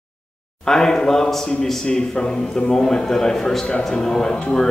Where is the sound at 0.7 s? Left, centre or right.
Centre.